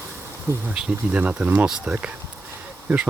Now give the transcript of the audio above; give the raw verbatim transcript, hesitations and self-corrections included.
Tu właśnie idę na ten mostek. Już.